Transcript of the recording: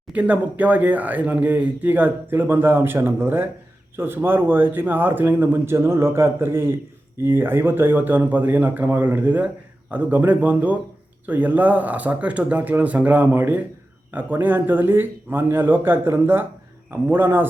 ಇದಕ್ಕಿಂತ ಮುಖ್ಯವಾಗಿ ನನಗೆ ಇದೀಗ ತಿಳಿದು ಬಂದ ಅಂಶ ಏನಂತಂದರೆ, ಸೊ ಸುಮಾರು ಹೆಚ್ಚು ಕಮ್ಮಿ 6 ತಿಂಗಳಿಂದ ಮುಂಚೆ ಲೋಕಾಯುಕ್ತರಿಗೆ ಈ 50-50 ಅನುಪಾತದಲ್ಲಿ ಏನು ಅಕ್ರಮಗಳು ನಡೆದಿದೆ ಅದು ಗಮನಕ್ಕೆ ಬಂದು, ಸೊ ಎಲ್ಲ ಸಾಕಷ್ಟು ದಾಖಲೆಗಳನ್ನು ಸಂಗ್ರಹ ಮಾಡಿ ಕೊನೆಯ ಹಂತದಲ್ಲಿ ಮಾನ್ಯ ಲೋಕಾಯುಕ್ತರಿಂದ ಮೂಡನ.